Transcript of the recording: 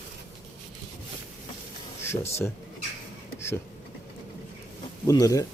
Şurası. Şu. Bunları